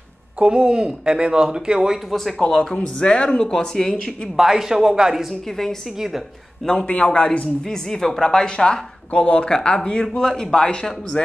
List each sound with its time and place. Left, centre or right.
0.4 s speech: right
2.0 s a woman's voice: centre
2.4 s speech: centre
4.4 s a man's voice: centre
5.2 s a woman's voice: centre
5.9 s a man's voice: centre
6.9 s speech: left
7.6 s speech: centre
9.1 s speech: left; by 11.2 s centre